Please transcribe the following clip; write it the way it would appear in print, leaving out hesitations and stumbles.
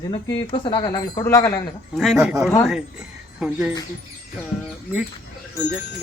म्हणजे नक्की कसं लागायला लागलं? कडू लागायला लागलं का? नाही, कडू नाही, म्हणजे मीठ म्हणजे.